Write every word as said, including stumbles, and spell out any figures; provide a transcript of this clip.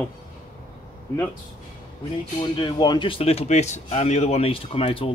Nuts. We need to undo one just a little bit, and the other one needs to come out all.